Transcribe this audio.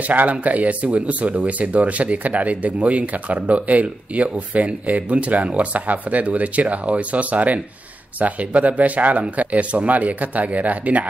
Caalamka ayaa si weyn usoo dhaweysay doorashadii ka dhacday degmooyinka Qardho, Eyl iyo Ufeyn ee Puntland. War-saxaafadeed wadajir ah oo ay soo saareen saaxiibada beesha caalamka ee Soomaaliya ka taageera dhinaca.